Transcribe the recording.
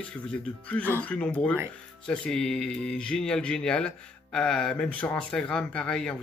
Parce que vous êtes de plus en plus nombreux. Ouais. Ça, c'est génial, génial. Même sur Instagram, pareil, hein,